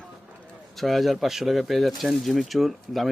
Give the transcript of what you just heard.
6500 টাকা পেয়ে যাচ্ছেন জিমিচুর দামি।